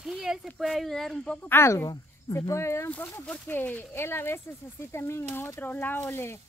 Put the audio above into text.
Y él se puede ayudar un poco. Algo. Se puede ayudar un poco porque él a veces así también en otro lado le.